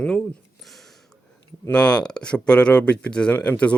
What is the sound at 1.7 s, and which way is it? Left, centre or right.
Speech, centre.